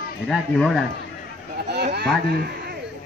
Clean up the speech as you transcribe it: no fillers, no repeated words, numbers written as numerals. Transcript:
Ini lagi bola. Bagi.